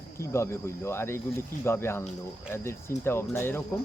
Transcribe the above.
কিভাবে হইল আর এগুলি কিভাবে আনলো, এদের চিন্তা ভাবনা এরকম।